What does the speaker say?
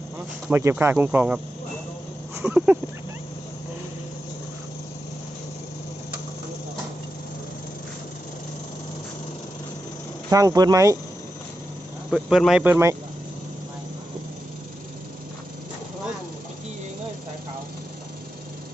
มาเก็บค่าคุ้มครองครับ ช่างเปิดไหม เปิดไหมเปิดไหม ที่เองเลยสายขาว